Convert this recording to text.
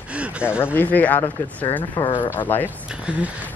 Yeah, we're leaving out of concern for our lives.